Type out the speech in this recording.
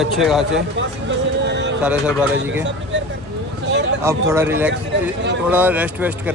अच्छे खासे सालासर बालाजी के। अब थोड़ा रिलैक्स, थोड़ा रेस्ट वेस्ट कर।